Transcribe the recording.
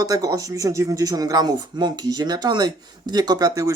Do tego 80-90 gramów mąki ziemniaczanej, dwie kopiaty.